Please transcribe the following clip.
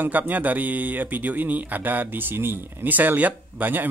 Lengkapnya dari video ini ada di sini. Ini saya lihat banyak.